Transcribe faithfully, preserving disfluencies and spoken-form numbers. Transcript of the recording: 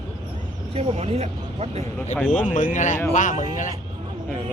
ไม่ใช่ผมเอานี้แหละวัดเลย รถไฟ ไอ้บูมมึงนั่นแหละว่ามึงนั่นแหละ เออ